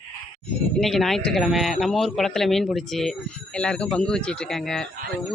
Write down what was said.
இன்றைக்கி ஞாயிற்றுக்கிழமை நம்ம ஊர் குளத்துல மீன் பிடிச்சி எல்லாருக்கும் பங்கு வச்சிட்ருக்காங்க.